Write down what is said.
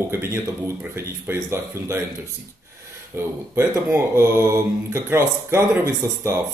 Кабинета будут проходить в поездах Hyundai Intercity. Вот. Поэтому как раз кадровый состав.